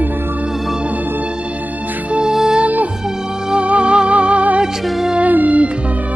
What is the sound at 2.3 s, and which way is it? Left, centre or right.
Music, centre.